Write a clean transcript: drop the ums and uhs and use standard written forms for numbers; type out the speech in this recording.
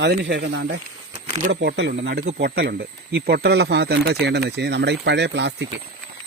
അതിനുശേഷം താണ്ടെ ഇവിടെ പൊട്ടലുണ്ട്, നടുക്ക് പൊട്ടലുണ്ട്. ഈ പൊട്ടലുള്ള ഭാഗത്ത് എന്താ ചെയ്യേണ്ടതെന്ന് വെച്ച് കഴിഞ്ഞാൽ നമ്മുടെ ഈ പഴയ പ്ലാസ്റ്റിക്